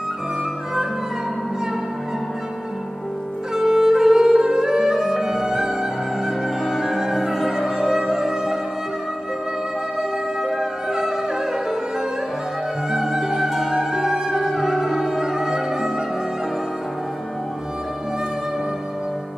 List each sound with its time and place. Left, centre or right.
3.5 s music: centre
10.4 s music: centre
12.9 s music: centre